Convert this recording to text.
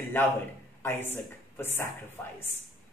Beloved Isaac for sacrifice.